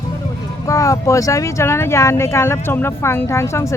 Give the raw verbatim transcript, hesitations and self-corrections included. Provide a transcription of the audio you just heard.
ก็โปรดใช้วิจารณญาณในการรับชมรับฟังทางช่อง